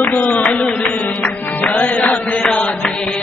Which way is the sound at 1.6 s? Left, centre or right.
Left.